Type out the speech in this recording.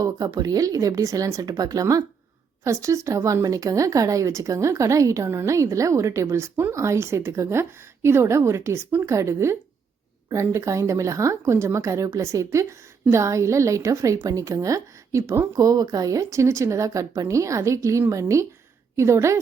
கோவக்காய் பொரியல். இது எப்படி செய்யலாம்னு சொல்லிட்டு பார்க்கலாமா? First stove on பண்ணிக்கோங்க. கடாய் வச்சுக்கோங்க. கடாய் ஹீட் ஆனோன்னா இதில் 1 table spoon oil சேர்த்துக்கோங்க. இதோட 1 டீஸ்பூன் கடுகு, 2 காய்ந்த மிளகாய், கொஞ்சமாக கருவேப்பிலை சேர்த்து இந்த ஆயிலை லைட்டாக ஃப்ரை பண்ணிக்கோங்க. இப்போ கோவக்காயை சின்ன சின்னதாக கட் பண்ணி அதை க்ளீன் பண்ணி இதோட